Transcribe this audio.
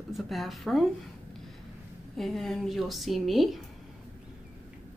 The bathroom, and you'll see me.